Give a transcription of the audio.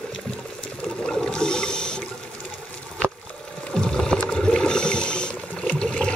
(no speech)